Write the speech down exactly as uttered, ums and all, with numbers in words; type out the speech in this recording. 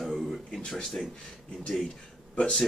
Interesting indeed. But